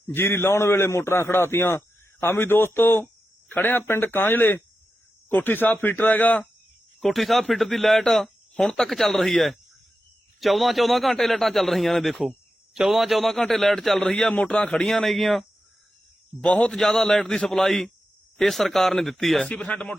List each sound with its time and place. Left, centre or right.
0.1 s a man's voice: left
7.0 s a man's voice: centre
16.4 s a man's voice: centre
19.5 s speech: left